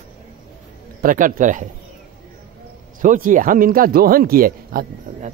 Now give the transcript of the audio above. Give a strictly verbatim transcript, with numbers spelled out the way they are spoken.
प्रकट रहे। सोचिए, हम इनका दोहन किए।